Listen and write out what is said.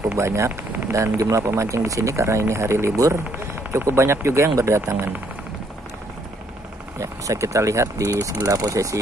Cukup banyak, dan jumlah pemancing di sini karena ini hari libur cukup banyak juga yang berdatangan. Ya, bisa kita lihat di sebelah posisi.